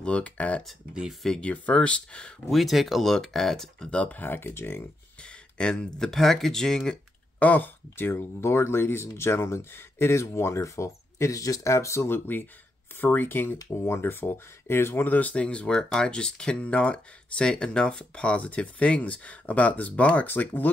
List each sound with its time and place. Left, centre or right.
0.0 s speech: centre
2.5 s speech: centre
3.9 s speech: left
5.2 s speech: centre
7.3 s speech: left